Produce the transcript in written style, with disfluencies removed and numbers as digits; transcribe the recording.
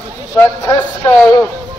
That Tesco.